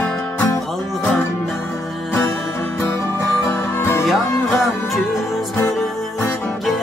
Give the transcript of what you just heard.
Qolganman. Yangan ko'zlarimga.